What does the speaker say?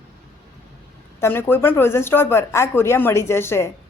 તમને કોઈ પણ પ્રોવિઝન સ્ટોર પર આ કુરિયા મળી જશે.